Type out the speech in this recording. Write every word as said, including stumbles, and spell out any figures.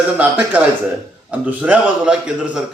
नाटक करायचं आणि दुसऱ्या बाजूला केंद्र सरकार.